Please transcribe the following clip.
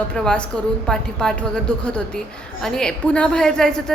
प्रवास करून पाठ वगैरे दुखत होती आणि पुन्हा बाहेर जायचं तर.